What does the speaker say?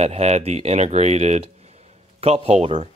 That had the integrated cup holder.